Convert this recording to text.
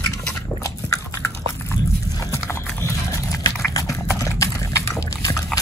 (no speech)